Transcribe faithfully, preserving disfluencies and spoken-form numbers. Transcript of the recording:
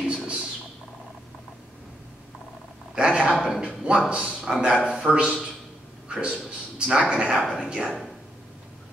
Jesus. That happened once on that first Christmas. It's not gonna happen again.